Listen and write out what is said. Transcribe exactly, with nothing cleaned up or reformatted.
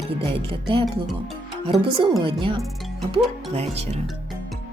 Ідея для теплого, гарбузового дня або вечора.